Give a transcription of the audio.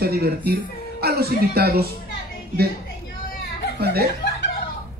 A divertir a los invitados de... ¿Mande?